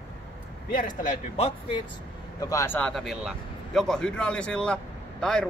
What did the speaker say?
Vierestä löytyy Bakfiets, joka on saatavilla joko hydraulisilla tai